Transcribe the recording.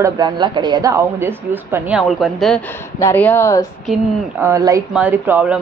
பிராண்ட்லாம் கிடையாது. அவங்க just use பண்ணி அவங்களுக்கு வந்து நிறையா ஸ்கின் லைட் மாதிரி ப்ராப்ளம்.